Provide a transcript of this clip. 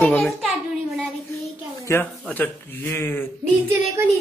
Tattoo नहीं बना रखी है क्या? क्या? अच्छा ये नीचे देखो।